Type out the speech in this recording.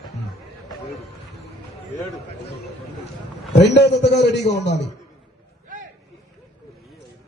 రెండో జతగా రెడీగా ఉండాలి.